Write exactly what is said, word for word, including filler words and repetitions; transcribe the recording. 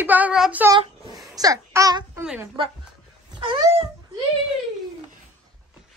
Bye, Rob, sir. Sir, I, I'm leaving. Bye.